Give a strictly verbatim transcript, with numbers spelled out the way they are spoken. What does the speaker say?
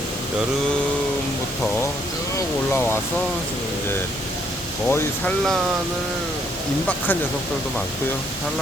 여름부터 쭉 올라와서 지금 이제 거의 산란을 임박한 녀석들도 많고요. 산란.